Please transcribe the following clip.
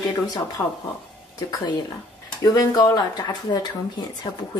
这种小泡泡就可以了。油温高了，炸出来的成品才不会。